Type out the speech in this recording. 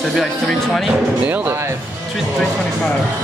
That'd be like 320? Nailed it. 325.